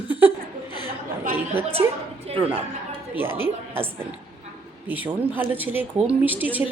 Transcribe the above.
আর এই হচ্ছে প্রণব, পিয়ালির হাজব্যান্ড। ভীষণ ভালো ছেলে, খুব মিষ্টি ছেলে।